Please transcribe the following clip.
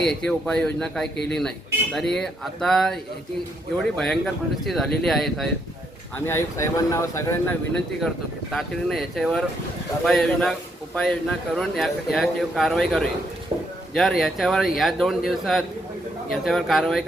याची उपाययोजना काय केली नाही, तरी आता याची एवढी भयंकर परिस्थिती झालेली आहे साहेब. आम्ही आयुक्त साहेबांना व सगळ्यांना विनंती करतो की तातडीने याच्यावर उपाययोजना करून याची कारवाई करावी. जर याच्यावर या 2 दिवसात याच्यावर कारवाई.